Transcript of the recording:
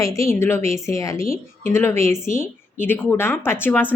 అయితే ఇందులో వేసేయాలి. ఇందులో వేసి ఇది కూడా పచ్చివాసన.